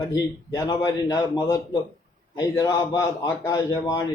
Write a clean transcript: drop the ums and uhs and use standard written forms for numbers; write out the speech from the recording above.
10 జనవరి మొదట్లో హైదరాబాద్ ఆకాశవాణి.